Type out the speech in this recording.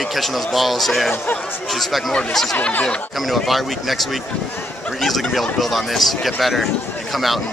Catching those balls, and you should expect more of this is what we do. Coming to a bye week next week, we're easily going to be able to build on this, get better, and come out and